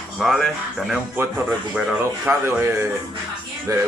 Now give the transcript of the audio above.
¿Vale? Tenemos puesto recuperador K de